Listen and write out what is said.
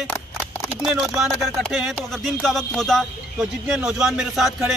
इतने नौजवान अगर इकट्ठे हैं तो अगर दिन का वक्त होता तो जितने नौजवान मेरे साथ खड़े।